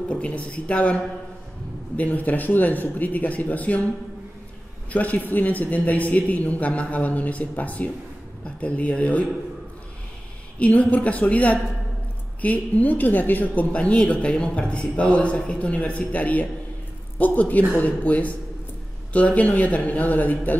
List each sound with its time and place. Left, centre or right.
0.1 s a woman's voice: centre
4.9 s a woman's voice: left
10.6 s a woman's voice: left